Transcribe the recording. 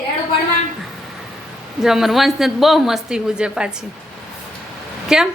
જો અમાર વંશને તો બહુ મસ્તી હુજે પાછી. કેમ?